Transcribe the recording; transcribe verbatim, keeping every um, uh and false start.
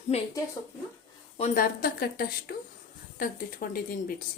ಮೆಂತ್ಯ ಸೊಪ್ಪನ್ನ ಒಂದು ಅರ್ಧ ಕಟ್ಟಷ್ಟು ತೆಗೆದಿಟ್ಕೊಂಡಿದ್ದೀನಿ ಬಿಡಿಸಿ.